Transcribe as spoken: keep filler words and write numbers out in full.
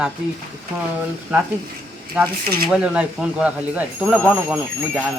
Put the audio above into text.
নাতি ফোন, নাতি নাতির তো মোবাইলও নাই, ফোন করা খালি গায়ে। তোমরা গনো গনো, মুই দেখা।